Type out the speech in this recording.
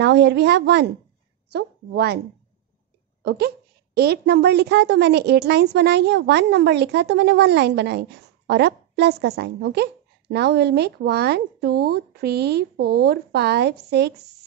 Now here we have 1, so 1. Okay, 8 number लिखा है तो मैंने 8 लाइंस बनाई है, 1 नंबर लिखा है तो मैंने 1 लाइन बनाई, और अब प्लस का sign. Okay, now will make 1 2 3 4 5 6।